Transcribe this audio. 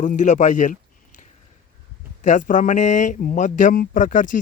करून दिलं पाहिजे. त्याचप्रमाणे मध्यम प्रकारची.